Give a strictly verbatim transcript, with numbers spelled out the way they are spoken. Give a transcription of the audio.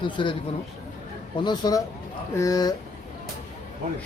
Söyledik bunu. Ondan sonra e,